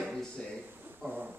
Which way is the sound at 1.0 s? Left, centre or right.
Right.